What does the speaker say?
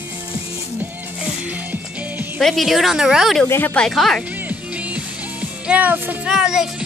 But if you do it on the road, you'll get hit by a car. No, if it's not like.